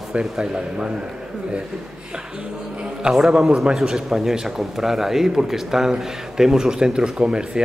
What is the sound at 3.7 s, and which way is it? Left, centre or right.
A man's voice, centre.